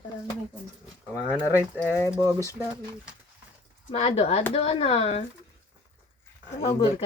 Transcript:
Mana rate eh, bobis lang. Maado-ado, ano. Ay, hindi.